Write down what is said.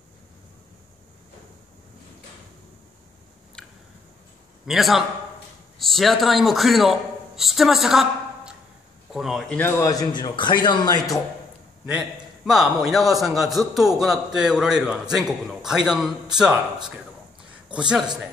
皆さん、シアターにも来るの知ってましたか？この稲川淳二の怪談ナイトね。まあもう稲川さんがずっと行っておられる全国の怪談ツアーなんですけれども、こちらですね。